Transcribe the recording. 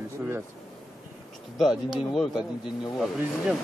Связь. Что-то да, один день ловит, один день не А ловит. президент.